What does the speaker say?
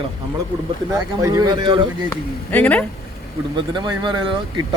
നമ്മളെ കുടുംബത്തിന്റെ മഹിമ അറിയാലോ. എങ്ങനെ? കുടുംബത്തിന്റെ മഹിമ അറിയാലോ. കിട്ടാ.